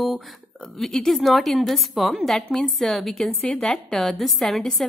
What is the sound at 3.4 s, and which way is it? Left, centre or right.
Speech, left.